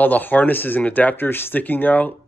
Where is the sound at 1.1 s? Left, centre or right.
Left.